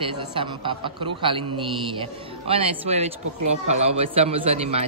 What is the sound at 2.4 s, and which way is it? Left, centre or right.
A man's voice, centre.